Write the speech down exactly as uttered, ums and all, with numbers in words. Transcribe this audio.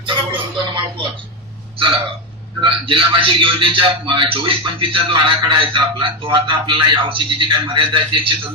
चला पुढं. मारतो आज. चला, तर जिल्हा वार्षिक योजनेच्या चोवीस पंचवीसचा जो आराखडा आहे सर आपला, तो आता आपल्याला यावर्षीची जी काही मर्यादा आहे ती एकशे.